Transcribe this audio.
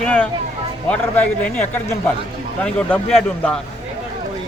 Water ప్యాకెట్లు అన్నీ ఎక్కడ దింపాలి? దానికి ఒక డంప్ యార్డ్ ఉందా?